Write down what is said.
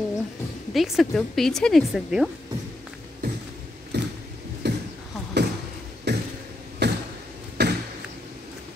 देख सकते हो, पीछे देख सकते हो। हाँ।